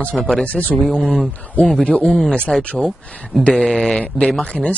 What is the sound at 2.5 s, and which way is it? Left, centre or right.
Speech, centre.